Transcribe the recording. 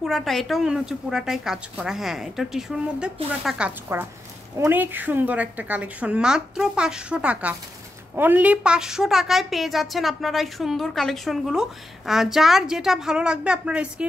পুরাটা, এটাও মনে হচ্ছে পুরাটাই কাজ করা। হ্যাঁ, এটা টিস্যুর মধ্যে পুরাটা কাজ করা। অনেক সুন্দর একটা কালেকশন, মাত্র 500 টাকা। অনলি 500 টাকায় পেয়ে যাচ্ছেন আপনারা এই সুন্দর কালেকশনগুলো। যার যেটা ভালো লাগবে আপনারা স্ক্রিন